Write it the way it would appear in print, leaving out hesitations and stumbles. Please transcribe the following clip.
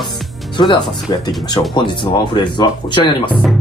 それでは早速やっていきましょう。本日のワンフレーズはこちらになります。